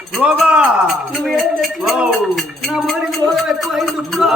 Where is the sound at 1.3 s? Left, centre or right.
Centre.